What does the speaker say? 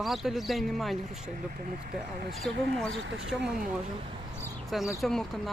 Багато людей не мають грошей допомогти, але що ви можете, що ми можемо. Це на цьому каналі.